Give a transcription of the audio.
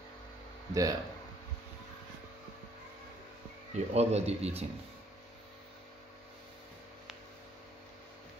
There. You already eaten.